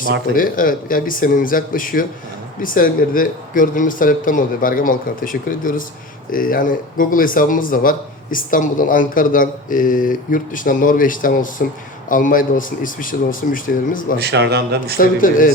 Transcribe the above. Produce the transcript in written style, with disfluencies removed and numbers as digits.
Mart oraya. Evet, yani bir senemiz yaklaşıyor. Bir sene beri de gördüğümüz talepten dolayı Bergama halkına teşekkür ediyoruz. Yani Google hesabımız da var. İstanbul'dan, Ankara'dan, yurt dışından, Norveç'ten olsun, Almanya'da olsun, İsviçre'de olsun müşterilerimiz var. Dışarıdan da müşterileriniz. Tabii, evet.